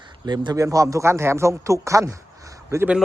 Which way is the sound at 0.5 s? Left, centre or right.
Right.